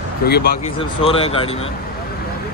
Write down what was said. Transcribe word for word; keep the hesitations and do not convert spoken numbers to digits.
क्योंकि बाकी सब सो रहे हैं गाड़ी में।